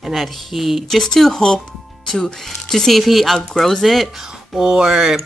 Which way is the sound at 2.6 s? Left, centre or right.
Centre.